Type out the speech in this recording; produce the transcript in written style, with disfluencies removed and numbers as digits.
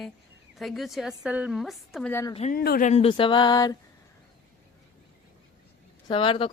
થઈ ગયું છે અસલ મસ્ત મજાનું ઠંડુ ઠંડુ સવાર. સવાર તો.